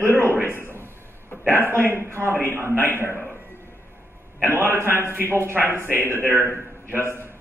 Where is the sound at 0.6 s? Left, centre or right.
Right.